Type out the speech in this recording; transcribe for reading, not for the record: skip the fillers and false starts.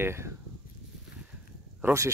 Rosh.